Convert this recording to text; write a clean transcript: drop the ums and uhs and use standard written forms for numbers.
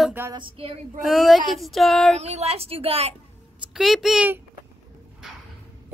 Oh my god, that's scary, bro. I don't like it's dark. How many lives do you got? It's creepy.